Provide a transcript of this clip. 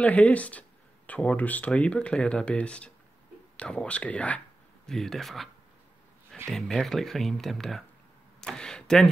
Hest, tror du stribeklæder dig bedst? Der hvor skal jeg vide det fra? Det er mærkeligt rim, dem der. Den.